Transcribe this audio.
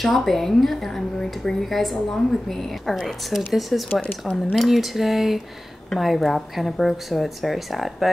Shopping, and I'm going to bring you guys along with me. All right, so this is what is on the menu today. My wrap kind of broke, so it's very sad, but